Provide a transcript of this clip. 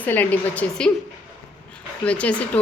అండి. ఇవి వచ్చేసి.